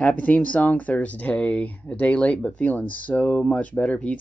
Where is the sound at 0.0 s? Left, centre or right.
Left.